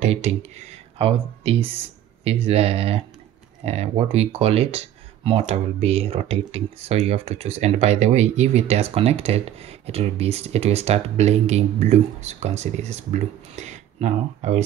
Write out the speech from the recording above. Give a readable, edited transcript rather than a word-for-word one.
Rotating, how this what we call it, motor will be rotating. So you have to choose. And by the way, if it has connected, it will start blinking blue. So you can see this is blue. Now I will